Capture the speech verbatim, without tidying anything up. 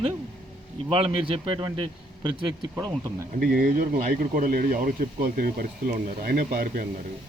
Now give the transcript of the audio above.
ఇవాళ మీరు చెప్పేటువంటి ప్రతి వ్యక్తికి కూడా ఉంటుంది. అంటే ఈ నియోజకవర్గం నాయకుడు కూడా లేడు, ఎవరు చెప్పుకోవాలి తెలియని పరిస్థితిలో ఉన్నారు. ఆయనే పారిపోయి అన్నారు.